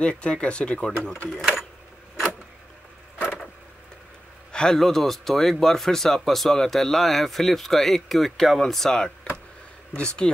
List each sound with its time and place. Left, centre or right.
0.0 s speech: left
4.5 s a sound: centre
4.7 s speech: centre